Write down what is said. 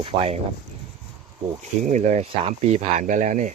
ไฟครับ ปลูกทิ้งไปเลย3 ปีผ่านไปแล้วนี่